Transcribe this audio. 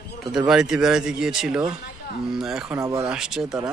তাদের বাড়িতে বেড়াইতে গিয়েছিল, এখন আবার আসছে তারা।